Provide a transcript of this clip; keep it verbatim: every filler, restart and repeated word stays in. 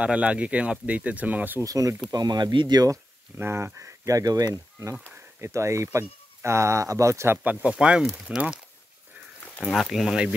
Para lagi kayong updated sa mga susunod ko pang mga video na gagawin, no? Ito ay pag uh, about sa pagpa-farm, no? Ang aking mga.